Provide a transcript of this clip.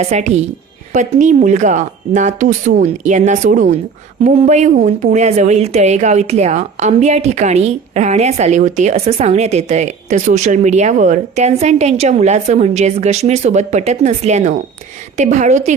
साठी पत्नी, मुलगा, नातू, सून यांना सोडून मुंबईहून पुण्याजवळील तळेगाव इथल्या आंबी या ठिकाणी राहण्यास आले होते असं सांगण्यात येत आहे. तर सोशल मीडियावर त्यांचं आणि त्यांच्या मुलाचं म्हणजेच गश्मीरसोबत पटत नसल्यानं ते भाडोत्री.